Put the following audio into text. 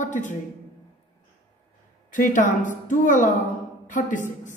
33. 3 times 12 are 36.